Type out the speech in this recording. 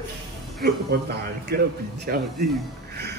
我哪一个比较硬？